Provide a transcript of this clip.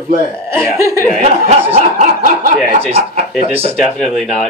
Vlad. Yeah. This is definitely not.